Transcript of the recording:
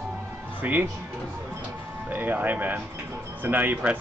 See? The AI, man. So now you press